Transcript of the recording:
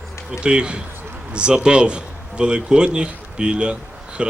Отих забав великодніх біля храму.